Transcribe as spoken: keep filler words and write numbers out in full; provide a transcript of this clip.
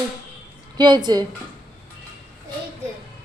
কি হয়েছে? এই।